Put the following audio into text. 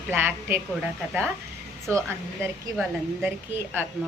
Black day కూడా కదా. So అందరికీ వాళ్ళందరికీ ఆత్మ.